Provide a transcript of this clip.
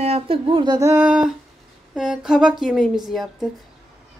Yaptık. Burada da kabak yemeğimizi yaptık.